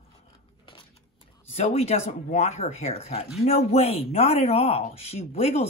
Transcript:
Zoe doesn't want her hair cut. No way, not at all. She wiggles.